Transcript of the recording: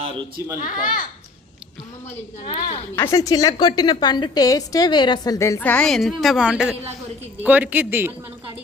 రుచి మళ్ళీ. అసలు చిలక కొట్టిన పండు టేస్టే వేరు అసలు తెలుసా, ఎంత బాగుంటుంది. కొరికిద్ది. మనం.